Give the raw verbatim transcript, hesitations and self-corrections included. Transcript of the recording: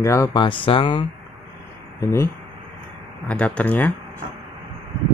Tinggal pasang ini adapternya.